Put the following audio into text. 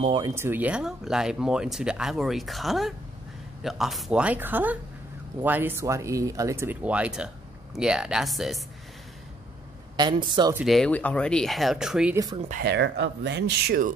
More into yellow, like more into the ivory color, the off-white color. Why this one is a little bit whiter? Yeah, that's it. And so today we already have three different pair of Vans shoe.